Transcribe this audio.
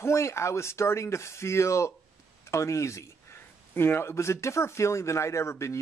Point, I was starting to feel uneasy. You know, it was a different feeling than I'd ever been